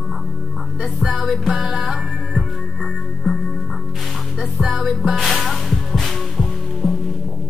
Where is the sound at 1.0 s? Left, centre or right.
Centre.